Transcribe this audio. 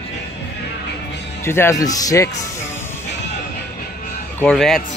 2006 Corvette.